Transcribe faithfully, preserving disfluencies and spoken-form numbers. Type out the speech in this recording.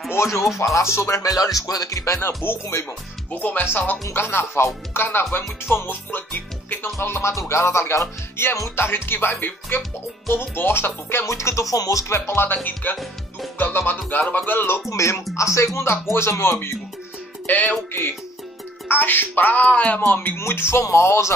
Hoje eu vou falar sobre as melhores coisas daqui de Pernambuco, meu irmão. Vou começar lá com o carnaval. O carnaval é muito famoso por aqui, pô, porque tem um Galo da Madrugada, tá ligado? E é muita gente que vai mesmo, porque o povo gosta, porque é muito cantor famoso que vai pra lá daqui do Galo da Madrugada. O bagulho é louco mesmo. A segunda coisa, meu amigo, é o quê? As praias, meu amigo, muito famosa.